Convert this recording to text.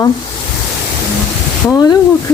Hale bakın.